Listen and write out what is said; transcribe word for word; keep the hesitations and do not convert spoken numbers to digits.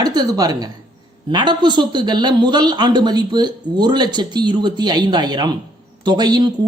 அடுத்தது பாருங்க, நடப்பு சொத்துக்கள்ல முதல் ஆண்டு மதிப்பு ஒரு லட்சத்தி இருபத்தி ஐந்தாயிரம். தொகையின்.